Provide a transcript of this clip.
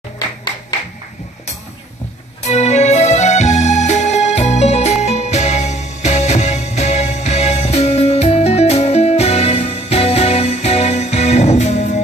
(no speech)